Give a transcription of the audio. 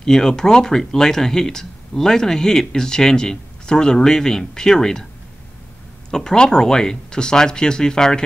Inappropriate latent heat. Latent heat is changing through the living period. A proper way to size PSV FireK